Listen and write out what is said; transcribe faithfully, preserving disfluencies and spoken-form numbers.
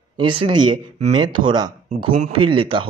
इसलिए मैं थोड़ा घूम फिर लेता हूँ।